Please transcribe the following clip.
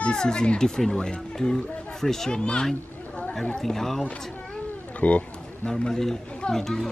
This is in different way to fresh your mind, everything out. Cool. Normally we do.